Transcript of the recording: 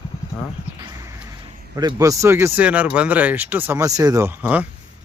ಹಾಂ, ನೋಡಿ, ಬಸ್ಸು ಗಿಸ್ಸು ಏನಾದ್ರು ಬಂದರೆ ಎಷ್ಟು ಸಮಸ್ಯೆ ಇದು. ಹಾಂ.